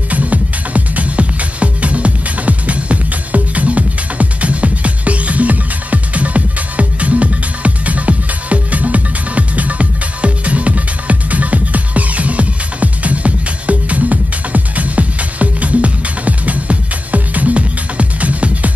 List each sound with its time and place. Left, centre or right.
0.1 s music: right